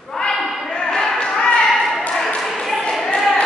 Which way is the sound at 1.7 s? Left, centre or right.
Centre.